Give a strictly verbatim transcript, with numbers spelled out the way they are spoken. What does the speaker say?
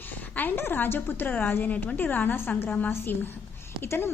And రాజపుత్ర రాజు అయినటువంటి రాణా సంగ్రామ సింహ్ ఇతను.